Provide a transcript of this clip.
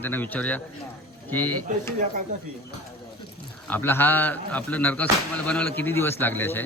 त्यांना विचारूया की आपलं नरकासूर तुम्हाला बनवायला किती दिवस लागले असे?